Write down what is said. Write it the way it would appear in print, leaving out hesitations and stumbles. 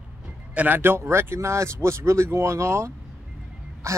And I don't recognize what's really going on, I